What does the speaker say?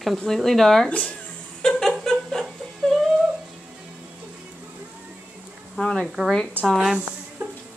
Completely dark. Having a great time.